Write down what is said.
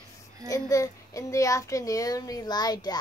In the afternoon, we lie down.